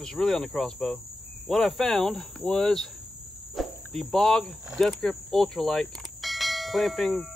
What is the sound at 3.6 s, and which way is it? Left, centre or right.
Speech, centre.